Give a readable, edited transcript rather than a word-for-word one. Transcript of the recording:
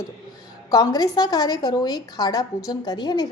કોંગ્રેસના કાર્યકરોએ ખાડા પૂજન કરી અને